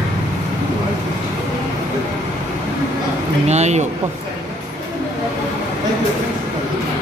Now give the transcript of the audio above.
Ngayo pa.